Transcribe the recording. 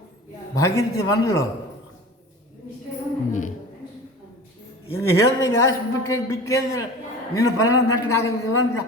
ಭಾಗೀರಥಿ ಬಂದಳು. ಇದು ಹೇಳಿದಾಗ ಯಾಕೆ ಬಿಟ್ಟೆ ಬಿಟ್ಟೆ ಅಂದ್ರೆ ನಿನ್ನ ಪರಿಣಾಮ ನೆಟ್ಟಗಾಗಲಿಲ್ಲ ಅಂತ.